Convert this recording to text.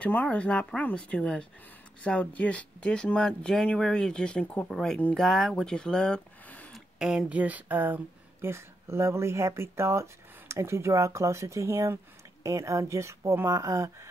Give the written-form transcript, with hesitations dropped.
Tomorrow is not promised to us. So just this month, January, is just incorporating God, which is love, and just lovely, happy thoughts, and to draw closer to Him. And just for my